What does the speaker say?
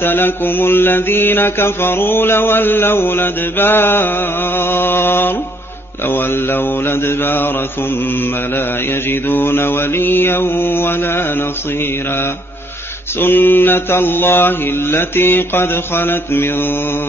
لكم الذين كفروا لولوا الأدبار ثم لا يجدون وليا ولا نصيرا. سنة الله التي قد خلت من.